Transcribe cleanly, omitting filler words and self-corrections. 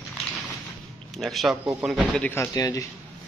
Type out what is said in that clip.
Next आपको open करके दिखाते हैं जी।